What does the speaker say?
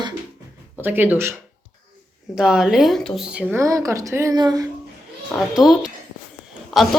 Отакий душ. Далі тут стіна, картина. А тут.